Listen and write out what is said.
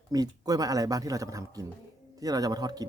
มีกล้วยไม้อะไรบ้างที่เราจะมาทำกิน ที่เราจะมาทอดกิน